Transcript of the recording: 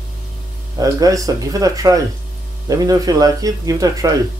Alright guys, so give it a try. Let me know if you like it. Give it a try.